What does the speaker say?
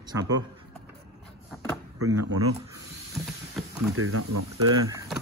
Tab up, bring that one up, and do that lock there.